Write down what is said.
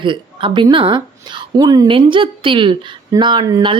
அப்படின்னா உன் நெஞ்சத்தில் நான்.